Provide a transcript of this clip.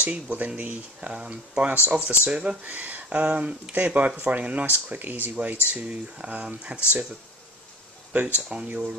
within the BIOS of the server, thereby providing a nice, quick, easy way to have the server boot on your